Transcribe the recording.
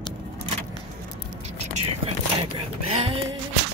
Grab the bag, grab the bag.